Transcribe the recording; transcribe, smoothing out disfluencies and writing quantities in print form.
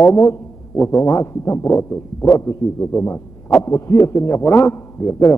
Όμως ο Θωμάς ήταν πρώτος, πρώτος ήρθε ο Θωμάς. Αποσίασε μια φορά, τη Δευτέρα.